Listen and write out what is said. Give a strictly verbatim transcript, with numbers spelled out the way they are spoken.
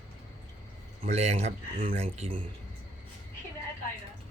แมลงครับแมลงกิน พี่แน่ใจนะ